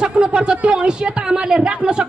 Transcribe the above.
सक्नुपर्छ, त्यो हैसियत आमाले राख्न।